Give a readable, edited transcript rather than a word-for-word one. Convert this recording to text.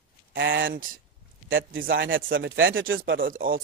And that design had some advantages, but it also